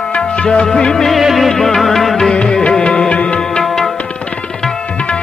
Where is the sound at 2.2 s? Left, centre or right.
Centre.